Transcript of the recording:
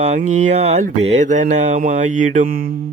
വാങ്ങിയാൽ വേദനമായിടും.